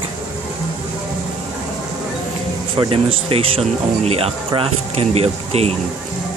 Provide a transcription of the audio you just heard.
For demonstration only, a craft can be obtained.